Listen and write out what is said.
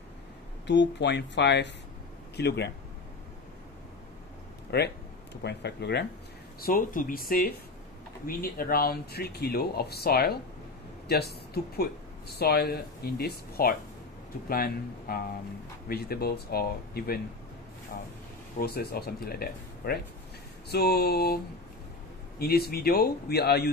2.5 kilogram. Alright, 2.5 kilogram. So to be safe, we need around 3 kilo of soil just to put soil in this pot to plant vegetables or even roses or something like that. Alright, so in this video we are